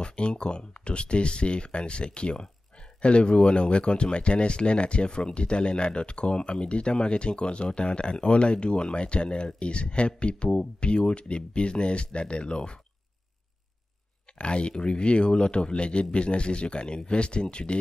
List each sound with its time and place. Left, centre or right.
0.0 s speech: left
14.4 s speech: left